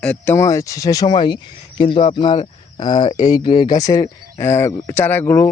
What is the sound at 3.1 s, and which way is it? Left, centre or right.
Speech, left.